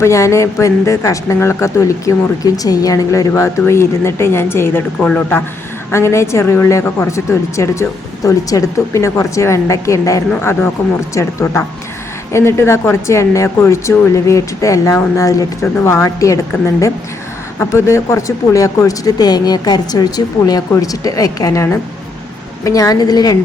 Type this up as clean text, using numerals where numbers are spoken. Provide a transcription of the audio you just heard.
അപ്പോൾ ഞാൻ ഇപ്പോൾ എന്ത് കഷ്ണങ്ങളൊക്കെ തൊലിക്കുകയും മുറിക്കുകയും ചെയ്യുകയാണെങ്കിൽ ഒരു ഭാഗത്ത് പോയി ഇരുന്നിട്ട് ഞാൻ ചെയ്തെടുക്കുകയുള്ളൂ കേട്ടോ. അങ്ങനെ ചെറിയുള്ളിയൊക്കെ കുറച്ച് തൊലിച്ചെടുത്തു. പിന്നെ കുറച്ച് വെണ്ടയ്ക്ക ഉണ്ടായിരുന്നു, അതൊക്കെ മുറിച്ചെടുത്തു കേട്ടോ. എന്നിട്ട് ഇതാ കുറച്ച് എണ്ണയൊക്കെ ഒഴിച്ച് ഉലുവയിട്ടിട്ട് എല്ലാം ഒന്ന് അതിലിട്ടിട്ടൊന്ന് വാട്ടിയെടുക്കുന്നുണ്ട്. അപ്പോൾ ഇത് കുറച്ച് പുളിയൊക്കെ ഒഴിച്ചിട്ട് തേങ്ങയൊക്കെ അരച്ചൊഴിച്ച് പുളിയൊക്കെ ഒഴിച്ചിട്ട് വെക്കാനാണ്. അപ്പം ഞാനിതിൽ 2